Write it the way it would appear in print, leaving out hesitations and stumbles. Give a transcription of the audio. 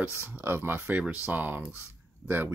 Of my favorite songs that we